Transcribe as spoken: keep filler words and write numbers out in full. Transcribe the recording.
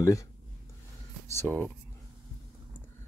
So.